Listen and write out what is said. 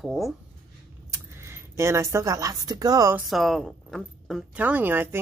Cool. And I still got lots to go, so I'm telling you, I think.